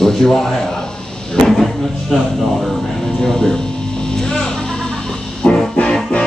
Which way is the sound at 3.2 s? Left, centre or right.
Centre.